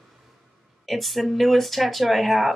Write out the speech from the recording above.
It's the newest tattoo I have.